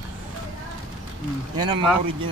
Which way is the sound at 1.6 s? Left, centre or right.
Centre.